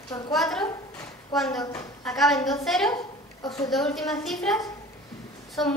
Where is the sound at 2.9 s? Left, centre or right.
Centre.